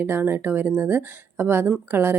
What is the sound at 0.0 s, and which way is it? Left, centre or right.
Speech, right.